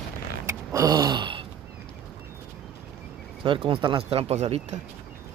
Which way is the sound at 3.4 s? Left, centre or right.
Right.